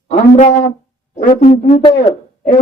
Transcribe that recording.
আমরা অতি দ্রুত।